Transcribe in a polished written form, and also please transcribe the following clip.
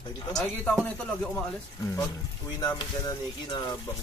Nakikita ko na ito, lagi ako maalis. Pag uwi namin ka na, Nikki, na.